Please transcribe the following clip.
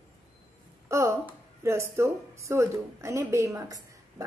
અ, રસ્તો શોધો અને 2 માર્ક્સ.